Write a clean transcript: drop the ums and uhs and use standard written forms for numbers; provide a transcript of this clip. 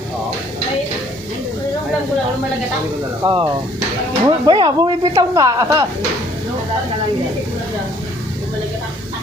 Oo. Ay, ramdam ko lang, lumalagatak. Oo. Baya, bumibitaw nga. Lumalaga.